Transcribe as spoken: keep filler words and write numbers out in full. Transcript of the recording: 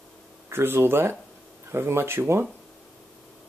Drizzle that however much you want.